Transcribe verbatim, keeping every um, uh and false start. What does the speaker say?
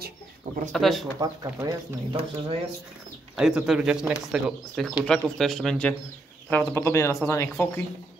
Po prostu A też- jest łopatka, to jest, no i dobrze, że jest. A jutro też będzie odcinek z, tego, z tych kurczaków, to jeszcze będzie prawdopodobnie nasadzanie kwoki.